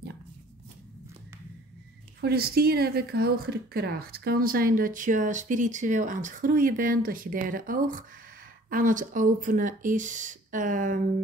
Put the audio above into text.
Ja. Voor de stieren heb ik hogere kracht. Kan zijn dat je spiritueel aan het groeien bent, dat je derde oog aan het openen is.